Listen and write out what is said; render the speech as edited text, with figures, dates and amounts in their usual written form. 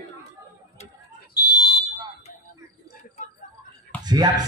Siap.